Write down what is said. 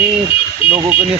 लोगों को।